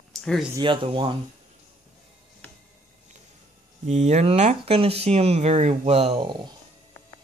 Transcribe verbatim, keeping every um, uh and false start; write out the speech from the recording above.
Here's the other one. You're not gonna see them very well.